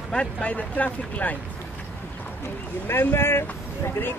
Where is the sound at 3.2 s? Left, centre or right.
Left.